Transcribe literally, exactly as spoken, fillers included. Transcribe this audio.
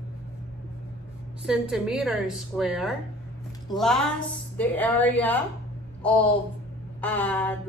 centimeter square plus the area of uh,